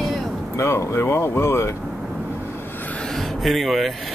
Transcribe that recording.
No, they won't, will they? Anyway,